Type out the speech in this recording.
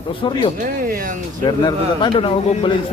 Osorio. Bernardo Tapado ng Ugong Valenzuela.